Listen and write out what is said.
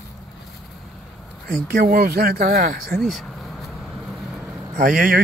¿En qué voy a usar esta ceniza? Ayer yo